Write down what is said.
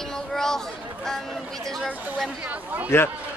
Overall, we deserved the win. Yeah.